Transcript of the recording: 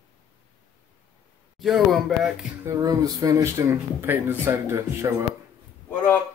Yo, I'm back. The room is finished and Peyton decided to show up. What up?